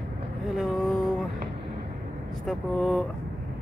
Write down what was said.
Hello. Basta po.